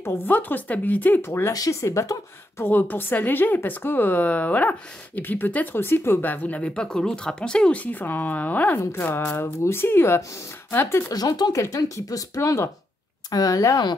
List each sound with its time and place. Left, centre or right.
0.0 s a woman's voice: left
1.2 s speech: left
1.5 s speech: left
1.8 s speech: left
2.6 s a woman's voice: left
6.7 s a woman's voice: centre
8.7 s speech: left
11.1 s speech: left
11.5 s speech: left
12.4 s speech: left
13.3 s speech: left